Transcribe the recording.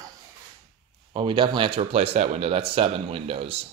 Well, we definitely have to replace that window. That's 7 windows.